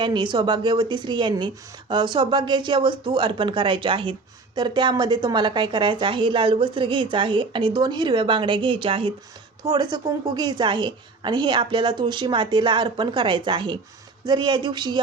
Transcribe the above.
स्त्रियांनी, सौभाग्यवती स्त्रियांनी सौभाग्याच्या वस्तू अर्पण करायच्या आहेत. तर त्यामध्ये तुम्हाला काय करायचं आहे, लाल वस्त्र घ्यायचं आहे आणि 2 हिरव्या बांगड्या घ्यायच्या आहेत, थोडंसं कुंकू घ्यायचं आहे आणि हे आपल्याला तुळशी मातेला अर्पण करायचं आहे. जर या दिवशी या